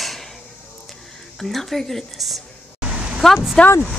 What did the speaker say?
I'm not very good at this. Cloudstone!